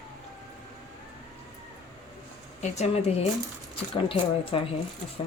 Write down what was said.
याच्यामध्ये हे चिकन ठेवायचं आहे असं.